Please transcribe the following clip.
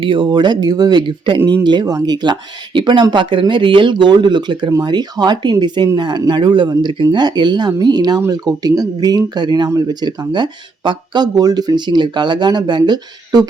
வீடியோவோட give away கிஃப்ட்டை நீங்களே வாங்கிக்கலாம். இப்போ நம்ம பார்க்குறதுமே ரியல் கோல்டு லுக்கில் இருக்கிற மாதிரி ஹார்டின் டிசைன் நடுவில் வந்திருக்குங்க. எல்லாமே enamel coating, green colour enamel வச்சுருக்காங்க. பக்கா கோல்டு ஃபினிஷிங்கில் இருக்க அழகான பேங்கிள். 2.